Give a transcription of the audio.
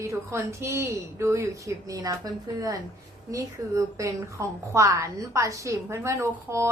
ทุกคนที่ดูอยู่คลิปนี้นะเพื่อนๆ นี่คือเป็นของขวัญปัจฉิมเพื่อนๆทุกค